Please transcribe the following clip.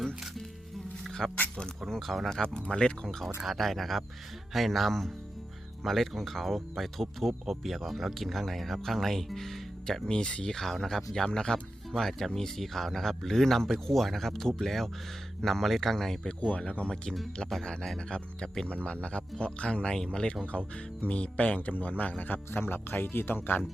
ครับส่วนผลของเขานะครับ เมล็ดของเขาทานได้นะครับ ให้นำ เมล็ดของเขาไปทุบๆเอาเปียกออกแล้วกินข้างในนะครับ ข้างใน จะมีสีขาวนะครับ ย้ำนะครับว่าจะมีสีขาวนะครับ หรือนำไปคั่วนะครับ ทุบแล้ว นำเมล็ดข้างในไปคั่วแล้วก็มากินรับประทานได้นะครับ จะเป็นมันๆนะครับ เพราะข้างในเมล็ดของเขามีแป้งจำนวนมากนะครับสำหรับใครที่ต้องการ